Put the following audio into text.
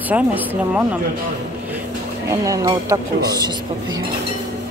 Сами с лимоном. Я, наверное, вот такую сейчас попью.